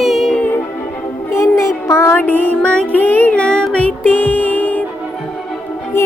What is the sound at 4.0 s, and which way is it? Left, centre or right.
Music, left.